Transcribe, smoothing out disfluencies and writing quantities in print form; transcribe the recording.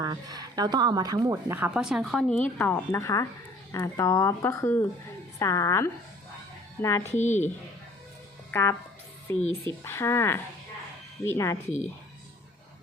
เราต้องเอามาทั้งหมดนะคะ เพราะฉะนั้นข้อนี้ตอบนะคะ ตอบก็คือ 3 นาที กับ 45 วินาที